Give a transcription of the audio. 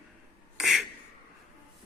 K.